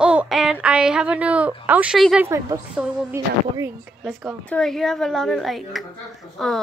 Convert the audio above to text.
Oh, and I have a new, I'll show you guys my book so it won't be that boring. Let's go. So right here I have a lot of like,